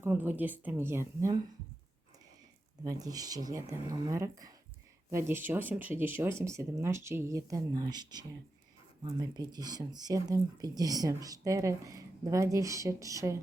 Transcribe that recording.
21, 21 numerek, 28, 38, 17, 11. Mamy 57, 54, 23.